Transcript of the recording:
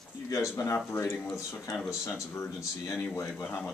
You guys have been operating with some kind of a sense of urgency anyway, but how much